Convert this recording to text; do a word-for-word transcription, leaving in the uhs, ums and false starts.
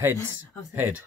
Heads. Head.